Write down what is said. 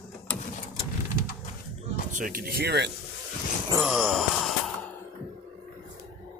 So you can hear it.